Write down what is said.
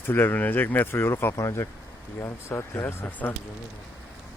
Türlü evlenecek, metro yolu kapanacak. Yarım saat yerse tabii canım.